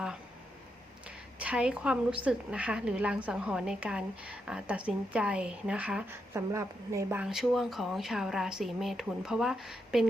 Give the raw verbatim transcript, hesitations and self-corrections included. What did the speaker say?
ใช้ความรู้สึกนะคะหรือลางสังหรณ์ในการตัดสินใจนะคะสำหรับในบางช่วงของชาวราศีเมถุน เพราะว่าเป็น